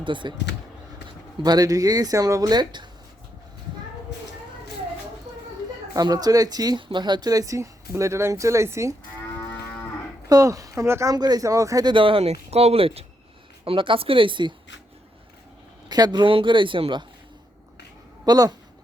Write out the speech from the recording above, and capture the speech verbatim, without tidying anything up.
আছে। বাড়ি ঢুকে গেছি আমরা। বুলেট, আমরা চলে আইছি, বাসায় চলে আইছি। বুলেটের আমি চলে আইছি। ও, আমরা কাম করে আইছি, আমাকে খাইতে দেওয়া হয়নি। ক বুলেট, আমরা কাজ করে আইছি, ক্ষেত ভ্রমণ করে আইছি আমরা। বলো।